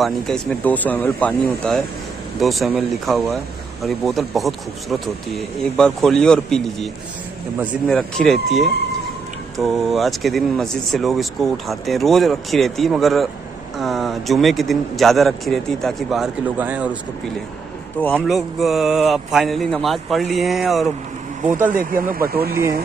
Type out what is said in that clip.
पानी का। इसमें 200 ml पानी होता है, 200 ml लिखा हुआ है। और ये बोतल बहुत खूबसूरत होती है, एक बार खोलिए और पी लीजिए। ये मस्जिद में रखी रहती है, तो आज के दिन मस्जिद से लोग इसको उठाते हैं। रोज़ रखी रहती है, मगर जुमे के दिन ज़्यादा रखी रहती है ताकि बाहर के लोग आएँ और उसको पी लें। तो हम लोग अब फाइनली नमाज़ पढ़ लिए हैं और बोतल देखिए हम लोग बटोर लिए हैं।